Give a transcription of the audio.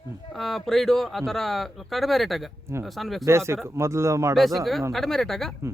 Pride, ಆ ಥರ ಕಡಿಮೆ ರೇಟಾಗ ಸನ್ ಬೇಸಿಕ್ ಮೊದಲು ಮಾಡೋದು. ಬೇಸಿಕ್ ಕಡಿಮೆ ರೇಟಾಗ.